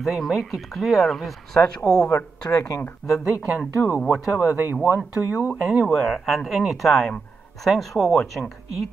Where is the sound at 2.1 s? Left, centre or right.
Left.